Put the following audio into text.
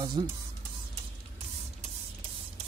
Lazım.